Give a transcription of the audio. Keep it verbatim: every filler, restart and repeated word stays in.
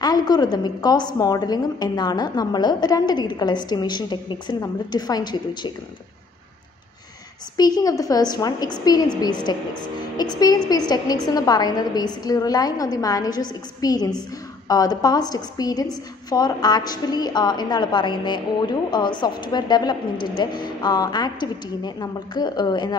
ആൽഗോറിതമിക് cost മോഡലിങ്ങും എന്നാണ് നമ്മൾ രണ്ട് രീതിക്കുള്ള എസ്റ്റിമേഷൻ ടെക്നിക്സിന് നമ്മൾ ഡിഫൈൻ ചെയ്ത് വെച്ചേക്കുന്നത്. Speaking of the first one, experience based techniques. Experience based techniques എന്ന് പറയുന്നത് basically relying on the manager's experience, the past experience for actually എന്താണ് പറയുന്നത്, ഓരോ സോഫ്റ്റ്വെയർ ഡെവലപ്മെൻറ്റിന്റെ ആക്ടിവിറ്റീനെ നമ്മൾക്ക് എന്താ.